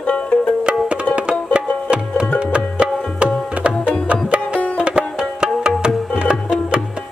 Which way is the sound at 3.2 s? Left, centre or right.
Right.